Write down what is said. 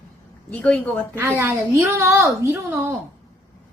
이거인 것 같아. 아니, 아니, 위로 넣어, 위로 넣어.